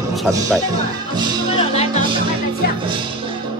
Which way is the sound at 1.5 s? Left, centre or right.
Centre.